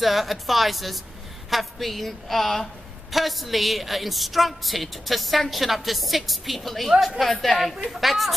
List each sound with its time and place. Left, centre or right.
0.0 s a woman's voice: centre